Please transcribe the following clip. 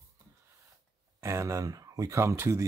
And then we come to the